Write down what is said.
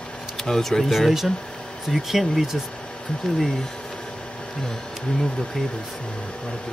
Oh, it's right there. Insulation. So you can't really just completely, remove the cables.